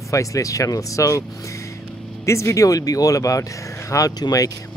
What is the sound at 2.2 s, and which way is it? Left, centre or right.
Speech, left.